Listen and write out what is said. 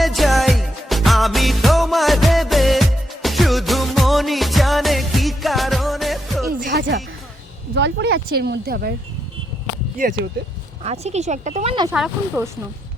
যাই আমি তোমায় ভেবে, শুধু মনই জানে কি কারণে। এই যা যা, জল পড়ে যাচ্ছে এর মধ্যে আবার। কি আছে ওতে? আছে কিছু একটা। তোমার না সারাক্ষণ প্রশ্ন।